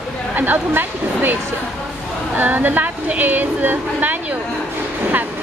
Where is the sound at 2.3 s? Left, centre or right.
Right.